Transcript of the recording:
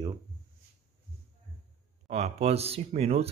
Ó, após 5 minutos.